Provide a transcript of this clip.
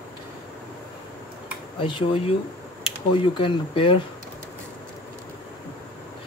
I show you how you can repair.